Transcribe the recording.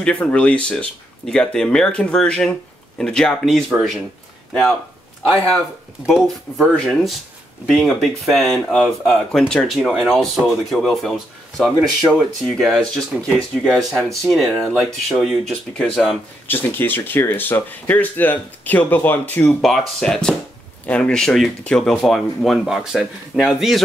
Different releases. You got the American version and the Japanese version. Now, I have both versions, being a big fan of Quentin Tarantino and also the Kill Bill films. So I'm going to show it to you guys just in case you guys haven't seen it, and I'd like to show you just because, just in case you're curious. So here's the Kill Bill Volume 2 box set, and I'm going to show you the Kill Bill Volume 1 box set. Now these